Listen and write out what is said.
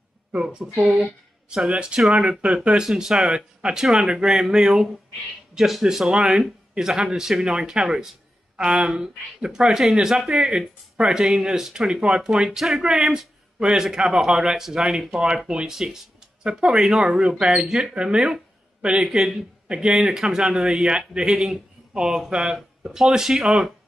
For four, so that's 200 per person. So a 200 gram meal, just this alone, is 179 calories. The protein is up there. Protein is 25.2 grams, whereas the carbohydrates is only 5.6. So probably not a real bad meal, but it could, again, it comes under the heading of the policy of